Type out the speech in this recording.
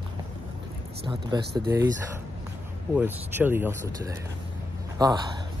It's not the best of days. Oh, it's chilly also today.